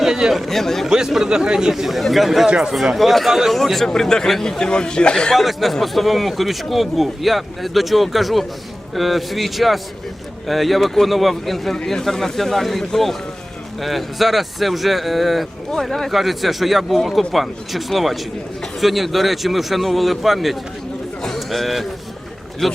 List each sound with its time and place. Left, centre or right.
0.0 s speech: centre
0.4 s speech: centre
0.9 s a man's voice: centre
5.3 s speech: centre
21.2 s a sound: centre
22.6 s speech: centre